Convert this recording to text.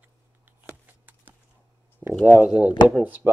Because I was in a different spot.